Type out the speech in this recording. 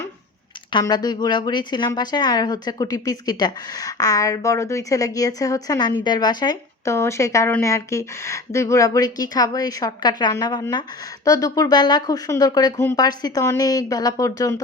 আমরা দুই বুড়া বুড়ি ছিলাম বাসায়, আর হচ্ছে কুটি পিচকিটা, আর বড় দুই ছেলে গিয়েছে হচ্ছে নানিদের বাসায়। তো সেই কারণে আর কি দুই বুড়া বুড়ি কী খাবো, এই শর্টকাট রান্না বান্না। তো দুপুরবেলা খুব সুন্দর করে ঘুম পাড়ছি তো অনেক বেলা পর্যন্ত।